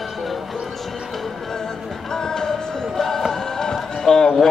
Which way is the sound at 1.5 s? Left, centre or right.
Centre.